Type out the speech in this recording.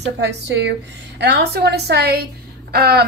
Supposed to. And I also want to say,